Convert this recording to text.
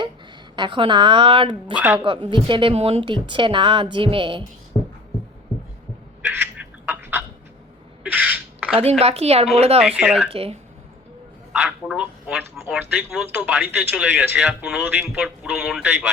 এখন আর বিকেলে মন টিকছে না জিমে। কদিন বাকি আর বলে দাও সবাইকে। আর কোনো অর্ধেক মন তো বাড়িতে চলে গেছে, আর 15 দিন পর পুরো মনটাই।